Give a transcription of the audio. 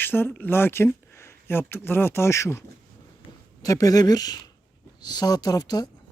Lakin yaptıkları hata şu. Tepede bir, sağ tarafta.